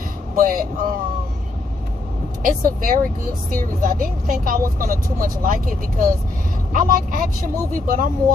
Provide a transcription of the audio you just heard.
But it's a very good series. I didn't think I was gonna too much like it because I like action movie, but I'm more